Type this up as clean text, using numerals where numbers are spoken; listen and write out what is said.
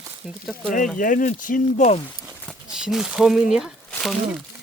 얘는 진범. 진 범인이야? 범인?